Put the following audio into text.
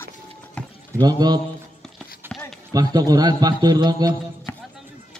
Rongo. Pass to Coral, pass to Rongo.